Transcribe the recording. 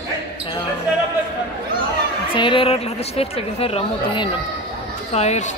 Já. Þeir eru örugglega, þetta er styrkleikinn þeirra á móti hinum. Það er.